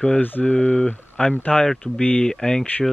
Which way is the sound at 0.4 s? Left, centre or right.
Left.